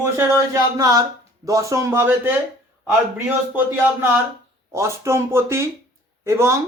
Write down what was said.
বসে রয়েছে আপনার দশম ভাবেতে, আর বৃহস্পতি আপনার অষ্টমপতি এবং